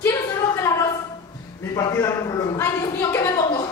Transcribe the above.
¿Quién nos arroja el arroz? Mi partida no prolongo. Ay, Dios mío, ¿qué me pongo?